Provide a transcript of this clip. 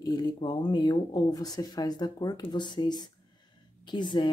Ele igual ao meu, ou você faz da cor que vocês quiserem.